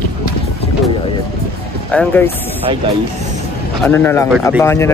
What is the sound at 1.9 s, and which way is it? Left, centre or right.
Speech, centre.